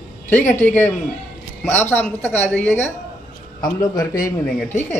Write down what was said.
ठीक है, ठीक है, आप शाम को तक आ जाइएगा, हम लोग घर पे ही मिलेंगे, ठीक है।